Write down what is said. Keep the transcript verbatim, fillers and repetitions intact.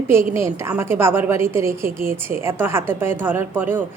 Pregnant, আমাকে বাবার বাড়িতে রেখে গিয়েছে। এত হাতে পায়ে ধরার পরেও।